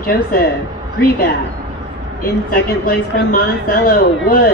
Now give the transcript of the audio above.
Joseph, Grieback. In second place from Monticello, Wood.